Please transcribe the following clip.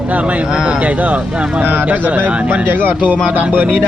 ถ้าไม่เข้าใจก็ ถ้าเกิดไม่มั่นใจก็โทรมาตามเบอร์นี้ได้.